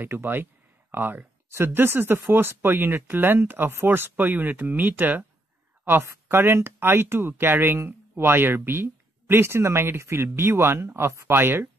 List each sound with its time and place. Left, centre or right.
0.0 s speech: right